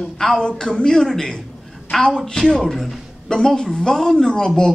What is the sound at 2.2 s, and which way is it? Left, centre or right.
Speech, centre.